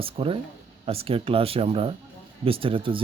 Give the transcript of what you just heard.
করে। আজকের ক্লাসে আমরা বিস্তারিত।